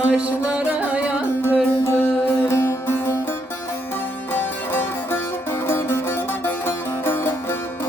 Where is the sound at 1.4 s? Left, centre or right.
Left.